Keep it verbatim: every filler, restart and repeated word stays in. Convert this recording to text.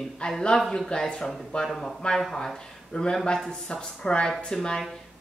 I love you guys from the bottom of my heart. Remember to subscribe to my